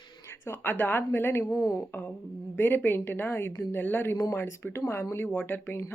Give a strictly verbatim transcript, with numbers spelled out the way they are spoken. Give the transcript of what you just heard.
So ಅದಾದಮೇಲೆ ನೀವು ಬೇರೆ ಪೇಂಟನ್ನು ಇದನ್ನೆಲ್ಲ ರಿಮೂವ್ ಮಾಡಿಸ್ಬಿಟ್ಟು ಮಾಮೂಲಿ ವಾಟರ್ ಪೇಂಟ್ನ.